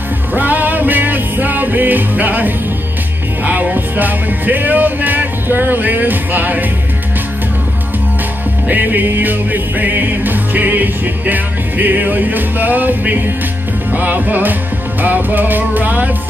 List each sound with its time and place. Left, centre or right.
0.3 s music: right
8.6 s music: right